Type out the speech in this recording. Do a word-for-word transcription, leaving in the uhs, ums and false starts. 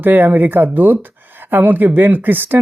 আমেরিকার দূত, এমনকি বেন ক্রিস্টেন।